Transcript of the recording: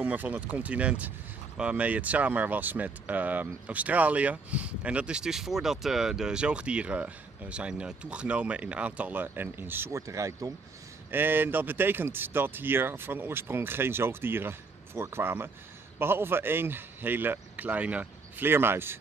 Van het continent waarmee het samen was met Australië. En dat is dus voordat de zoogdieren zijn toegenomen in aantallen en in soortenrijkdom. En dat betekent dat hier van oorsprong geen zoogdieren voorkwamen. Behalve één hele kleine vleermuis.